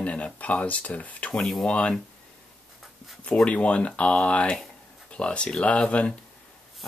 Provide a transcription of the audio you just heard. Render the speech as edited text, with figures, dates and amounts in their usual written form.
And a positive 21, 41i plus 11.